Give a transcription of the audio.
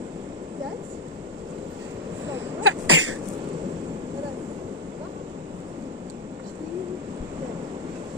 Пять. Снова два. Раз, два, три, четыре, пять.